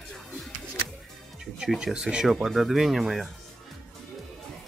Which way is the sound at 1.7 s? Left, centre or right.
Centre.